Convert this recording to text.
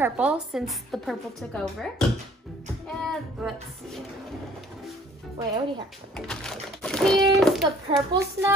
Purple, since the purple took over. And let's see. Wait, I already have purple. Here's the purple snow.